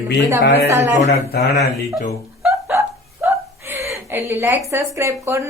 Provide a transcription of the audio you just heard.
બેન બધા મસાલા. પાસેથી થોડાક ધાણા લીધો. એટલે લાઈક સબસ્ક્રાઇબ કર.